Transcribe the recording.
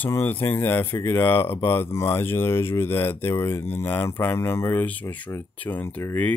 Some of the things that I figured out about the modulars were that they were the non-prime numbers, which were 2 and 3.